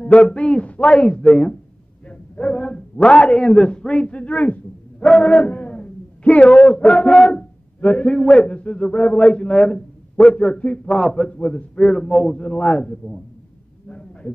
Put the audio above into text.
The beast slays them right in the streets of Jerusalem. Kills the two witnesses of Revelation 11, which are two prophets with the spirit of Moses and Elijah upon them.